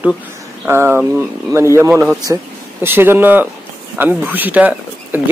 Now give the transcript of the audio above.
একটু মানে ইয়ে মনে হচ্ছে। তো সেজন্য আমি ভুসিটা।